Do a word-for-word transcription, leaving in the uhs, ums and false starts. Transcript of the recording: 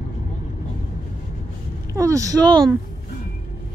Wat een zon.